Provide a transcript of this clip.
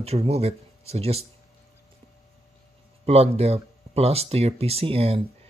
To remove it, so just plug the plus to your PC and